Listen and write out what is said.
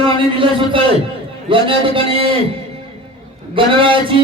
आणि निलेश उचाळे यांनी या ठिकाणी गणरायाची.